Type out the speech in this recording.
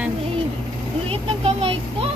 Ay, ang liit ng kamay ko.